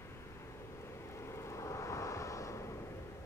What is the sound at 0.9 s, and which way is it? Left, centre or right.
Vehicle, left.